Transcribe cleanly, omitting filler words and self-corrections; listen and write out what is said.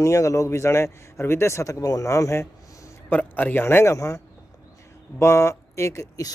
दुनिया का लोग भी जाने और विदेश तक बांको नाम है। पर हरियाणा का मां बां एक।